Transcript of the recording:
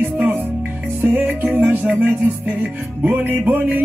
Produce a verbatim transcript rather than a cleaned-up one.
Ce qui n'a jamais existé. Boni boni.